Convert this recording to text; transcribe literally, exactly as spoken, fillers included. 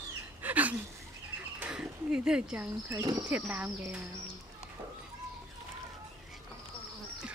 នេះទៅចឹងធ្វើជាធាតុដើមគេ។